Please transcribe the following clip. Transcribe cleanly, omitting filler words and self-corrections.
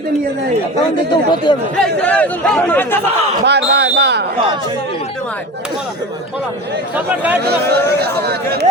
বার বার বার।